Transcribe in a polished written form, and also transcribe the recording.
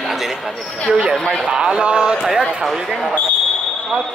冷靜啲，冷靜啲。要贏咪打咯，第一球已經。